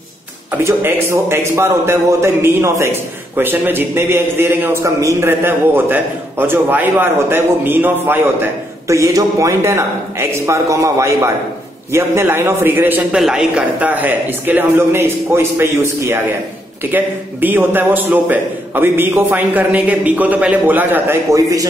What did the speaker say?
अभी जो एक्स बार होता है वो होता है mean of x. Question में जितने भी एक्स दे रहे हैं उसका मीन रहता है वो होता है, और जो वाई बार होता है वो mean of Y होता है। तो ये जो पॉइंट है ना x bar comma y bar, ये अपने line of regression पे लाई करता है, इसके लिए हम लोग ने इसको इस पे यूज किया गया, ठीक है। बी होता है वो स्लोप है। अभी बी को फाइंड करने के, बी को तो पहले बोला जाता है कोएफिशिएंट।